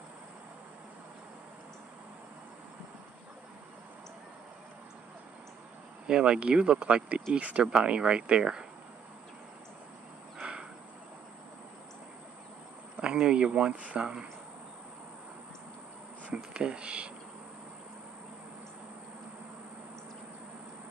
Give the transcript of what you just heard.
Yeah, like you look like the Easter Bunny right there. I knew you want some fish.